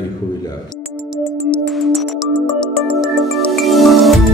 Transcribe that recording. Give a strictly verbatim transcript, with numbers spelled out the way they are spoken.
Jubilado.